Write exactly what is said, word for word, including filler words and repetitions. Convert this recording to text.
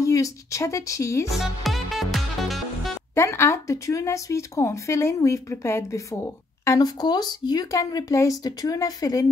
Used cheddar cheese. Then add the tuna sweet corn filling we've prepared before. And of course, you can replace the tuna filling.